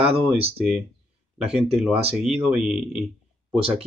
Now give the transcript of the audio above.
La gente lo ha seguido y pues aquí.